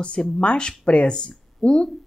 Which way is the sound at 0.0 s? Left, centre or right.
Left.